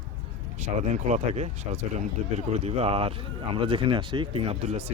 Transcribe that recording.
সারাদিন খোলা থাকে, 6:30টার মধ্যে বের করে দিবে। আর আমরা যেখানে আসি কিং আবদুল্লাহ।